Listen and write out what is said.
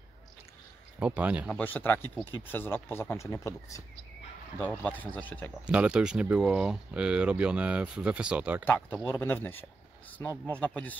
O panie. No bo jeszcze traki tłukli przez rok po zakończeniu produkcji. Do 2003. No ale to już nie było robione w FSO, tak? Tak, to było robione w Nysie. No można powiedzieć.